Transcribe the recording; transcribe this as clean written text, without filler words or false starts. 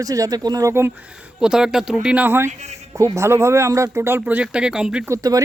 যাতে কোনো রকম কোথাও একটা ত্রুটি না হয়, খুব ভালোভাবে আমরা টোটাল প্রজেক্টটাকে কমপ্লিট করতে পারি।